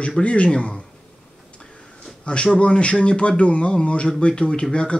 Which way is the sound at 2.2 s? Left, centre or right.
Left.